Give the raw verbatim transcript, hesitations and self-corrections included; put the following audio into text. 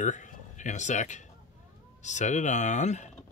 In a sec. Set it on.